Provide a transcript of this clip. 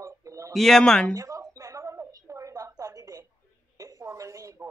Yeah, man. Me gonna make sure doctor did it before me leave.